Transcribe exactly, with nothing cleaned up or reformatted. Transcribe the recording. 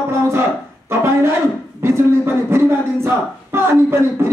पढाउँछ, तपाईलाई बिजुली पनि फ्रीमा दिन्छ, पानी पनि फ्री।